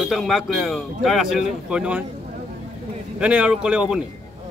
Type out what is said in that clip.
দেউতাক মাক তাৰ আছিল হয় নহয়, এনে আৰু ক'লে হ'ব নি?